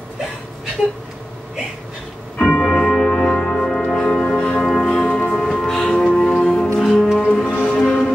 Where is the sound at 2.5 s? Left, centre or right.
Centre.